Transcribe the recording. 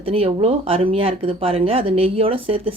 எவ்வளோ அருமையாக இருக்குது பாருங்கள். அது நெய்யோடு சேர்த்து.